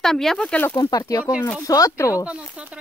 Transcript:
También porque lo compartió con nosotros.